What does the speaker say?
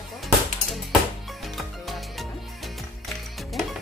അപ്പോൾ അത് നമുക്ക് ഒഴിവാക്കിയെടുക്കാം. ഓക്കെ.